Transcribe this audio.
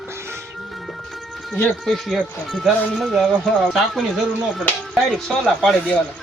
એક પછી એક સુધારવાની મજા આવે, ચાકુની જરૂર ન પડે, ડાયરેક્ટ સોલા પાડી દેવાના.